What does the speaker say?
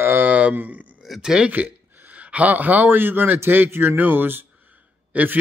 take it? How are you going to take your news if